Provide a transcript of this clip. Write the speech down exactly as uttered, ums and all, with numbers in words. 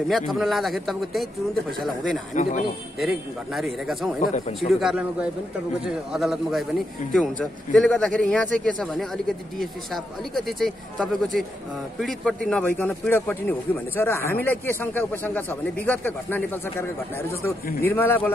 म्याद थप्न लाँदाखेरि तपाईँको त्यहीँ तुरुन्तै फैसला हुँदैन। हामीले पनि धेरै घटनाहरू हेरेका छौँ होइन, सिडिओ कार्यालयमा गए पनि तपाईँको चाहिँ अदालतमा गए पनि त्यो हुन्छ। त्यसले गर्दाखेरि यहाँ चाहिँ के छ भने अलिकति डिएसपी साहब अलिकति चाहिँ तपाईँको चाहिँ पीडितपट्टि नभइकन पीडकपट्टि नै हो कि भन्ने छ। र हामीलाई के शङ्का उपशङ्का छ भने विगतका घटना, नेपाल सरकारका घटनाहरू जस्तो निर्मला बल।